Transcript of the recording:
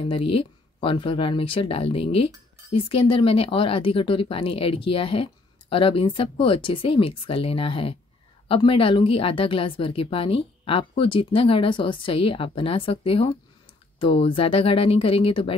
अंदर ये कॉर्नफ्लोर वाला मिक्सचर डाल देंगे। इसके अंदर मैंने और आधी कटोरी पानी ऐड किया है और अब इन सबको अच्छे से मिक्स कर लेना है। अब मैं डालूंगी आधा ग्लास भर के पानी। आपको जितना गाढ़ा सॉस चाहिए आप बना सकते हो, तो ज़्यादा गाढ़ा नहीं करेंगे तो।